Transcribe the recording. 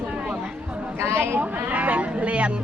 ไก่ แลน